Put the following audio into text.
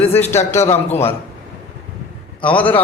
This is tractor Ramkumar. আমাদের।